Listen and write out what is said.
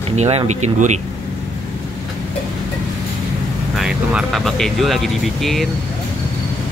Inilah yang bikin gurih. Nah, itu martabak keju lagi dibikin.